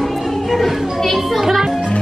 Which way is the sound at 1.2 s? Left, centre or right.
Centre.